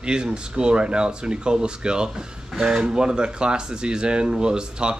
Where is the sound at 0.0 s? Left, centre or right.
Right.